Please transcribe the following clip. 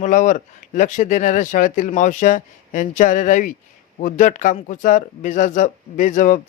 मुलावर लक्ष देणाऱ्या शाळेतील मावश्या यांच्या अरेरावी, उद्धट कामकुचार, बेजबाबदार.